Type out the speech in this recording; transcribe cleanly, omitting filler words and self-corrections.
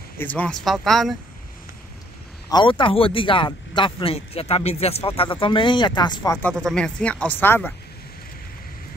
Eles vão asfaltar, né? A outra rua de cá, da frente, já tá bem desasfaltada também. Já tá asfaltada também assim, alçada.